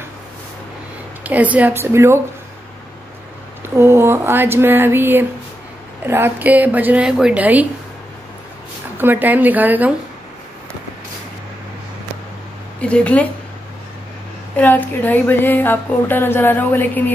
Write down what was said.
कैसे आप सभी लोग? तो आज मैं अभी ये रात के बज रहे हैं कोई 2:30, आपको मैं टाइम दिखा देता हूँ, ये देख लें, रात के 2:30 बजे। आपको उल्टा नज़र आ रहा होगा लेकिन ये।